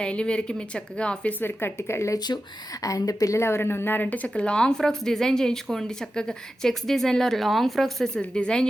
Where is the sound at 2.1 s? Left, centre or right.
Left.